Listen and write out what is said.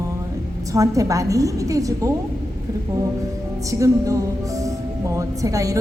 저한테 많이 힘이 돼주고 그리고 지금도 뭐 제가.